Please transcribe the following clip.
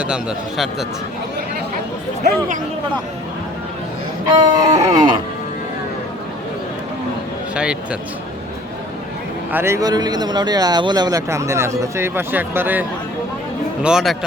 দাম যাচ্ছে 60 যাচ্ছে। 60 যাচ্ছে। আর এই গরুগুলি কিন্তু মোটামুটি অ্যাভেলেবল একটা আমদানি আছে। এই পাশে একবারে লট একটা।